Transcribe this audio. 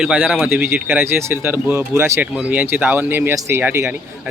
बाजारामध्ये व्हिजिट करायची असेल तर बुरा शेट म्हणून यांची दावण नेहमी असते या ठिकाणी.